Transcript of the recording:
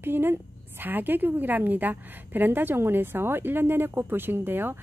피는 4개국이랍니다. 베란다 정원에서 1년 내내 꽃 보시는데요.